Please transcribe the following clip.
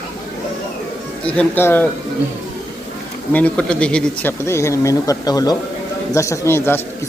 এখানকার মেনু কার্ডটা দেখিয়ে দিচ্ছি আপনাদের। এখানে মেনু কার্ডটা হলো জাস্ট আপনি জাস্ট।